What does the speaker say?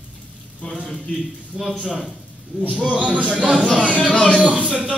Klocak. Ušlo.